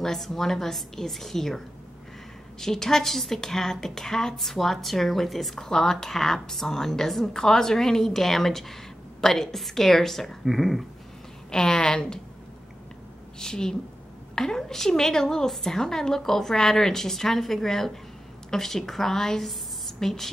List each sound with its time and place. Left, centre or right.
0.0 s a woman's voice: centre
2.6 s a woman's voice: centre
5.6 s a woman's voice: centre
11.5 s a woman's voice: centre
13.4 s a woman's voice: centre